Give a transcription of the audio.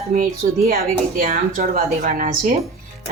Minute સુધી આવી રીતે આમ ચડવા દેવાના છે.